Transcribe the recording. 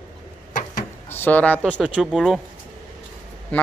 176.